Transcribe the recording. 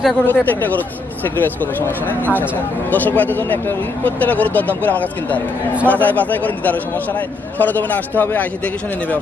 গরুতে? প্রত্যেকটা গরু স্যাক্রিফাইস করবো, সমস্যা নাই ইনশাআল্লাহ। দর্শক ভাইদের জন্য একটা প্রত্যেকটা গরুর দরদাম করে আমার কাছে কিনতে পারবে, বাছাই বাছাই করে নিতে পারবে, সমস্যা নাই। সরজমিনে আসতে হবে, আইসে দেখে শুনে নেবে।